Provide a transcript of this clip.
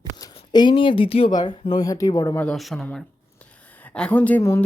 এই নিয়ে দ্বিতীয়বার নৈহাটির বড়মার দর্শন আমার। এখন যে মন্দির।